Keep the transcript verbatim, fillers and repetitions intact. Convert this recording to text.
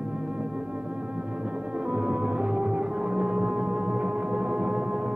(no speech)